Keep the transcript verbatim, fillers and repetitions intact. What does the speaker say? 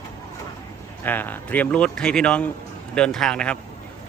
อ่าเตรียมรูทให้พี่น้องเดินทางนะครับ